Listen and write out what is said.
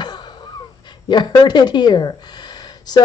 You heard it here. So.